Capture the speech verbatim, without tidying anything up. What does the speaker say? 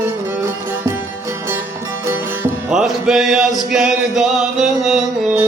Ak beyaz gerdanı.